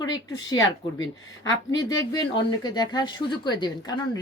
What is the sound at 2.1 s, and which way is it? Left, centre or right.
A woman's voice, centre.